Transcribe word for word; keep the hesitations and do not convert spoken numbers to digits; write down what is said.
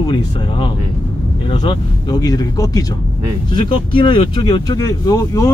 부분이 있어요. 네. 예를 들어서 여기 이렇게 꺾이죠. 네. 그래서 꺾이는 이쪽에 이쪽에 요, 요.